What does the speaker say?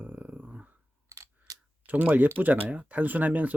정말 예쁘잖아요. 단순하면서.